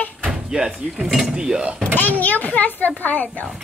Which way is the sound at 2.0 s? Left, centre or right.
Left.